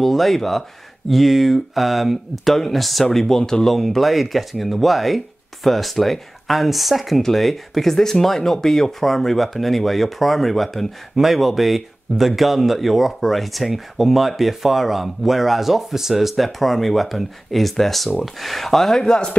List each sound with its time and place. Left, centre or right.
0.0 s speech: centre
19.0 s speech: left